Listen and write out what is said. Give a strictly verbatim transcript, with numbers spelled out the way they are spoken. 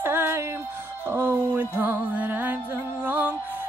Time. Oh, with all that I've done wrong.